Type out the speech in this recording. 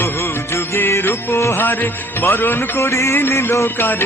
বহু যুগের উপহারে বরণ করি নিল কারে।